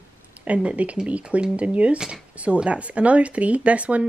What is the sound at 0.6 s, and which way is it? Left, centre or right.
Speech, right.